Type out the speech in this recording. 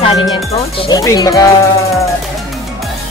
Sali niyan, Coach. Hoping maka.